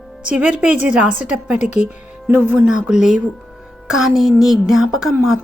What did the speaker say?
చివరి పేజీ రాసేటప్పటికీ నువ్వు నాకు లేవు, కానీ నీ జ్ఞాపకం మాత్రం.